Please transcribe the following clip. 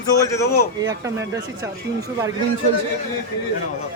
বলছে দেবো। এই একটা ম্যাড্রাসি 300 বার্গেনিং চলছে।